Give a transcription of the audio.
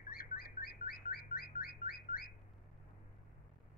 (no speech)